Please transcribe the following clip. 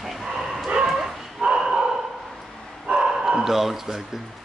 Dog's back there.